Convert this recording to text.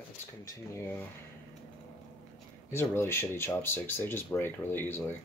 Let's continue. These are really shitty chopsticks. They just break really easily.